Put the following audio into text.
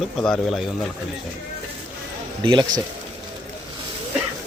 16,500 వేశారు. డీలక్సే.